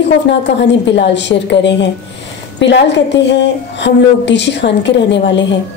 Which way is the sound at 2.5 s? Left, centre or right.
Left.